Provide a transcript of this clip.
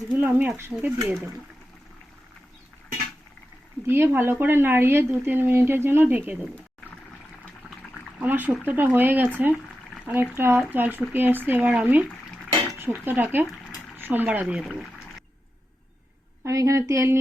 এগুলো আমি একসঙ্গে দিয়ে দেব। দিয়ে ভালো করে নাড়িয়ে 2-3 মিনিটের জন্য ঢেকে দেবো। আমার শুক্তোটা হয়ে গেছে, অনেকটা জল শুকিয়ে এসছে। এবার আমি শুক্তোটাকে সোমবারা দিয়ে দেবো। আমি এখানে তেল।